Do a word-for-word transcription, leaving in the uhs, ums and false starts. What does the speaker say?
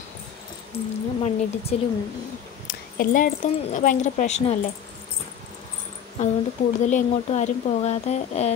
മണ്ണിടിച്ചിലും എല്ലായിടത്തും ഭയങ്കര പ്രശ്നമല്ലേ. അതുകൊണ്ട് കൂടുതലും എങ്ങോട്ടും ആരും പോകാതെ.